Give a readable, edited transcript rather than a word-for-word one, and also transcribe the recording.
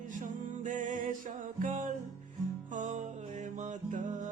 সন্ধে সকাল হয় মাতা।